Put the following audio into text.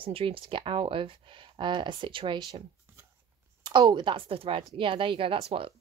And dreams to get out of a situation. Oh, that's the thread. Yeah, there you go. That's what.